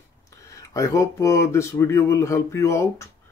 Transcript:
I hope this video will help you out.